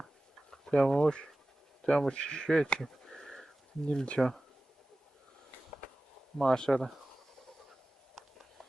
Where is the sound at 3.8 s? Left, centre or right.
Left.